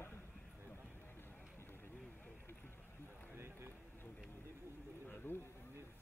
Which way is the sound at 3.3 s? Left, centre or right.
Right.